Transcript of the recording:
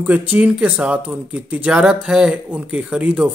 क्योंकि चीन के साथ उनकी तिजारत है, उनकी खरीदो।